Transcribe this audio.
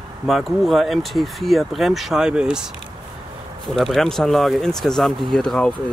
Magura MT4 Bremsscheibe ist oder Bremsanlage insgesamt, die hier drauf ist.